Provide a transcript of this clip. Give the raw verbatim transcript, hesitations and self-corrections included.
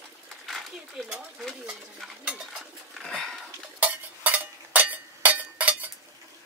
के तेल हो? छोरी हुन्छ नि।